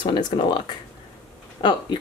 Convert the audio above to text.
One is going to look. Oh, you